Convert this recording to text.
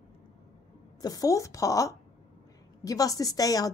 The fourth part, give us this day our